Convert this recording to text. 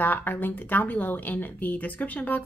That are linked down below in the description box.